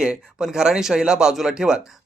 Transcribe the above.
पण घराणेशाहीला बाजूला ठेवत.